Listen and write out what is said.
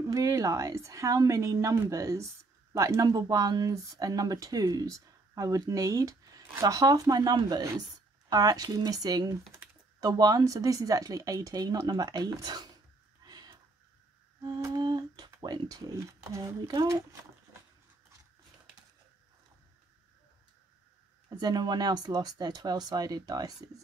Realise how many numbers, like number ones and number twos, I would need. So half my numbers are actually missing the one. So this is actually 18, not number 8. 20. There we go. Has anyone else lost their 12-sided dices?